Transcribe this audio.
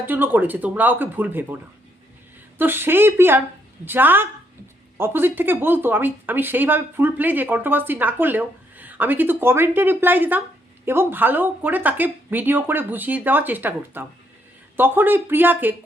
জন্য করেছে, তোমরা ওকে ভুল ভেবো না। তো সেই প্রিয়ার যা অপোজিট থেকে বলতো, আমি সেইভাবে ফুল প্লে যে কন্ট্রোভার্সি না করলেও আমি কিন্তু কমেন্টে রিপ্লাই দিতাম এবং ভালো করে তাকে ভিডিও করে বুঝিয়ে দেওয়ার চেষ্টা করতাম। তখন ওই প্রিয়াকে।